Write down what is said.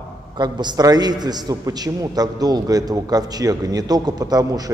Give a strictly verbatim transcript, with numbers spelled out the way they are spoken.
Как бы строительство, почему так долго этого ковчега? Не только потому, что